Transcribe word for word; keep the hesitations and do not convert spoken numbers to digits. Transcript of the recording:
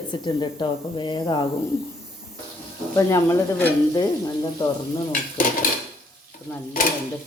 വെച്ചിട്ടുണ്ട് കേട്ടോ. അപ്പോൾ വേഗമാകും. അപ്പം നമ്മളിത് വെന്ത് നല്ല തുറന്ന് നോക്കുക. നല്ല വെന്ത്.